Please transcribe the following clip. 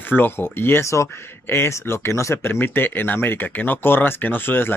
Flojo. Y eso es lo que no se permite en América, que no corras, que no sudes la